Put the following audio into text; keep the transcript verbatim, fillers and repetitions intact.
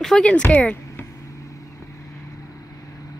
Quit getting scared.